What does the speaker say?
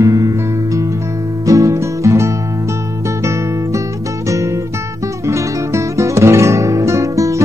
(no speech)